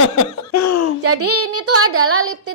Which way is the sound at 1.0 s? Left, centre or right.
Right.